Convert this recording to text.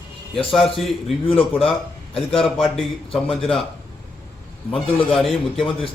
SRC రివ్యూలో కూడా అధికార పార్టీకి సంబంధించిన మంత్రులు కానీ ముఖ్యమంత్రి.